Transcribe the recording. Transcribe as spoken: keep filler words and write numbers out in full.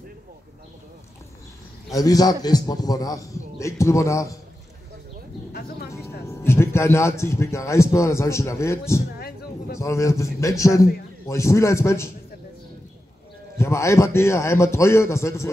Also wie gesagt, lest mal drüber nach, denkt drüber nach. Ich bin kein Nazi, ich bin kein Reichsbürger, das habe ich schon erwähnt. Sondern wir sind Menschen, wo ich fühle als Mensch. Ich habe Heimatnähe, Heimattreue, das sollte für